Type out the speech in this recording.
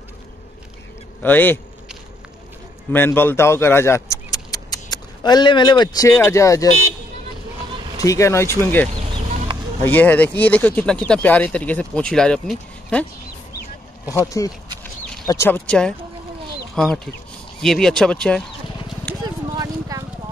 ओए मैं बोलता हूँ कर आजा, अल्ले मेले बच्चे आजा आजा, ठीक है नहीं छुएंगे। ये है देखिए, ये देखो कितना कितना प्यारे तरीके से पूंछ हिला रहे अपनी, हैं, बहुत ही अच्छा बच्चा है। हाँ हाँ ठीक, ये भी अच्छा बच्चा है।